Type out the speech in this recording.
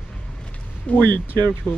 Uy, careful.